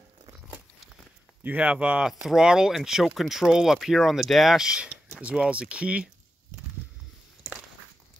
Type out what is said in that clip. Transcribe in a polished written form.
You have throttle and choke control up here on the dash, as well as a key.